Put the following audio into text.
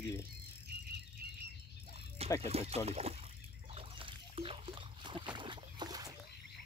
Fekete csali.